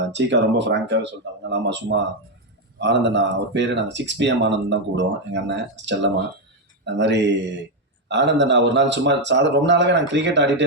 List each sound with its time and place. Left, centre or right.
0.1 s speech: right